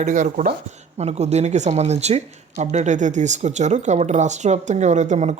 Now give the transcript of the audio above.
గారు కూడా మనకు దీనికి సంబంధించి అప్డేట్ అయితే తీసుకొచ్చారు. కాబట్టి రాష్ట్ర వ్యాప్తంగా ఎవరైతే మనకు